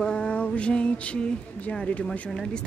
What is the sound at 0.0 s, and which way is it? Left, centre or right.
Speech, centre.